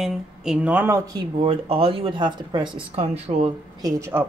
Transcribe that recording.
A normal keyboard, all you would have to press is Control page up.